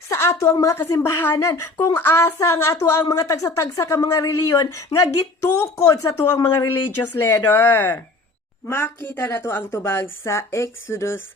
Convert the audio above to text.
Sa ato ang mga kasimbahanan, kung asa ang ato ang mga tagsa-tagsa ka mga reliyon nga gitukod sa ato ang mga religious leader. Makita nato ang tubag sa Exodus.